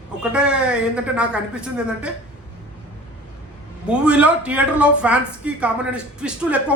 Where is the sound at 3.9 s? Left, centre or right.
Centre.